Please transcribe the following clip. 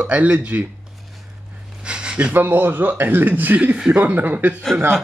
LG. Il famoso LG Fionda Professionale.